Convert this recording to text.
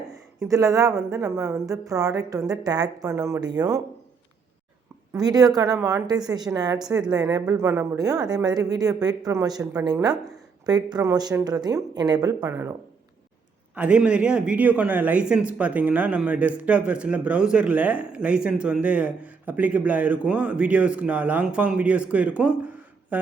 இதில் தான் வந்து நம்ம வந்து ப்ராடக்ட் வந்து டேக் பண்ண முடியும். வீடியோக்கான மானிட்டைசேஷன் ஆட்ஸை இதில் எனேபிள் பண்ண முடியும். அதே மாதிரி video paid promotion பண்ணிங்கன்னா பெய்ட் ப்ரொமோஷன்றதையும் எனேபிள் பண்ணணும். அதே மாதிரியாக வீடியோக்கான லைசன்ஸ் பார்த்தீங்கன்னா நம்ம டெஸ்க்டாப் வெர்ஷனில் ப்ரௌசரில் லைசன்ஸ் வந்து அப்ளிகபிளாக இருக்கும். வீடியோஸ்க்கு நான் லாங் ஃபார்ம் வீடியோஸ்க்கும் இருக்கும்.